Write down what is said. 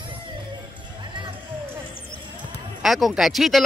Ah, con cachita.